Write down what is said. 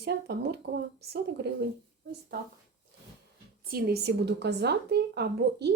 А морква 40 гривень. Ось так. Ціни всі буду казати, або і.